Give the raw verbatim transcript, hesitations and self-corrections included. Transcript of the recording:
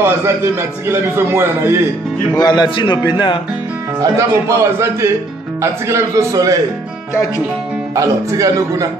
Aza te, me atikela biso mwana na ye. Latino pena. Ata Mopao aza te, atikela biso soleil. Chacho. Alors tika no kuna.